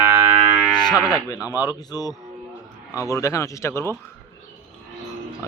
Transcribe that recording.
সাথে থাকবেন, আমরা আরও কিছু গরু দেখানোর চেষ্টা করব।